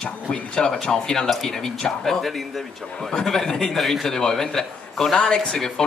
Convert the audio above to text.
Quindi ce la facciamo fino alla fine, vinciamo. Perde l'Inter, vinciamo noi. Perde l'Inter, vincete voi. Mentre con Alex che forse